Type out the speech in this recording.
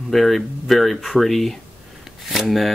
Very, very pretty. And then